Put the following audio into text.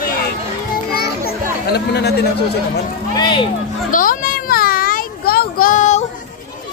Hanap muna natin ang susi naman. Go, Maymay! Go, go!